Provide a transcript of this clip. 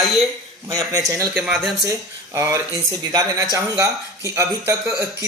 आइए मैं अपने चैनल के माध्यम से और इनसे विदा लेना चाहूंगा कि अभी तक।